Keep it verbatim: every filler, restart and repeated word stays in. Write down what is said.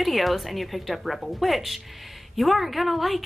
Videos and you picked up Rebel Witch, you aren't gonna like